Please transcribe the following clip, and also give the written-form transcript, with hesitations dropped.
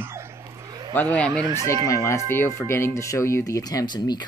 By the way, I made a mistake in my last video forgetting to show you the attempts and me.